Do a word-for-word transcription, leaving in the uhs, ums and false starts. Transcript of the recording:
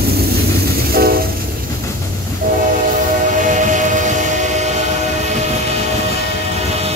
(no speech)